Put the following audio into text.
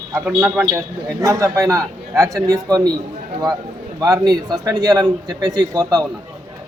అక్కడ ఉన్నటువంటి head master పైన యాక్షన్ తీసుకొని వారిని సస్పెండ్ చేయాలని చెప్పేసి కోరుతా ఉన్నాం.